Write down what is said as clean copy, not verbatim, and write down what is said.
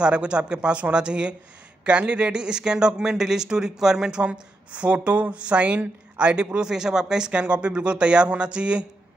सारा कुछ आपके पास होना चाहिए। Kindly ready scan document release to requirement form, photo, sign, ID proof, ये सब आपका स्कैन कॉपी बिल्कुल तैयार होना चाहिए।